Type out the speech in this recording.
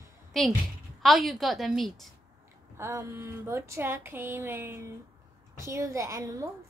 Think how you got the meat. Butcher came and killed the animals.